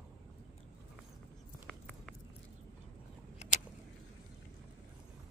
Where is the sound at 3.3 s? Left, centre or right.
Left.